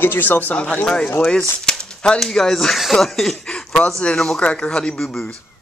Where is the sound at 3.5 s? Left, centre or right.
Centre.